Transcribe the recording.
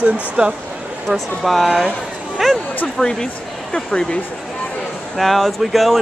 And stuff for us to buy, and some freebies, good freebies. Now as we go